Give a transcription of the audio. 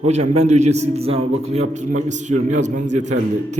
Hocam ben de ücretsiz yıldızname bakımı yaptırmak istiyorum yazmanız yeterli.